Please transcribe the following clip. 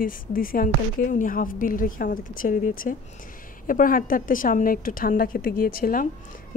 দিছি আঙ্কেলকে, উনি হাফ বিল রেখে আমাদেরকে ছেড়ে দিয়েছে। এরপর হাঁটতে হাঁটতে সামনে একটু ঠান্ডা খেতে গিয়েছিলাম।